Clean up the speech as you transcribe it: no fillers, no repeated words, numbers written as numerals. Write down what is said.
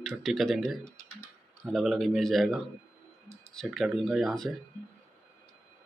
30 का देंगे, अलग अलग इमेज आएगा। सेट कर दूंगा यहाँ से।